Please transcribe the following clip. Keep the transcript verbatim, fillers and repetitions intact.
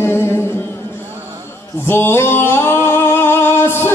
वो।